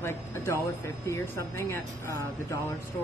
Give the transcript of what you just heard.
Like $1.50 or something at the dollar store.